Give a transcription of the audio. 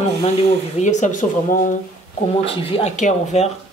Vraiment ndenge ovivre, yebisa biso vraiment comment tu vis à cœur ouvert.